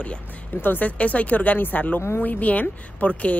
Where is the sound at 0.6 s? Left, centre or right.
Left.